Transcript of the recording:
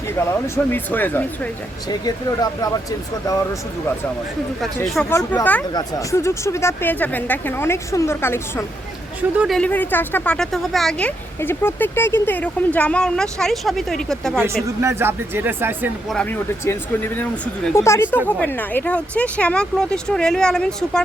কি কালার অনেক সময় মিস হয়ে যায়। মিস হয়ে যায়। সেই ক্ষেত্রে ওটা আপনি আবার চেঞ্জ করে দেওয়ারও সুযোগ আছে আমাদের। সুযোগ আছে, সেই সুযোগ সকল প্রকার আপনাদের কাছে আছে। সুযোগ সুবিধা পেয়ে যাবেন। দেখেন অনেক সুন্দর কালেকশন, শুধু ডেলিভারি চার্জটা পাঠাতে হবে আগে। এই যে প্রত্যেকটাই কিন্তু এরকম জামা, ওড়না, শাড়ি সবই তৈরি করতে পারবেন। এই সুযোগ নাই যে আপনি যেটা চাইছেন পর আমি ওটা চেঞ্জ করে নেবেন, এরকম সুযোগ নেই। যদি mistake প্রতারিত হবেন না। এটা হচ্ছে শ্যামা cloth store, railway Alamin super.